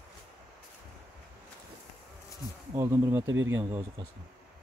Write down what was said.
Oldin bir marta berganmiz ozuqasini.